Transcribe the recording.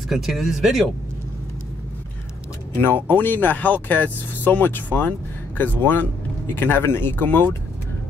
Let's continue this video. You know, owning a Hellcat is so much fun because one, you can have an eco mode.